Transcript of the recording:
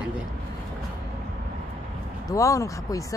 안 돼. 노하우는 갖고 있어.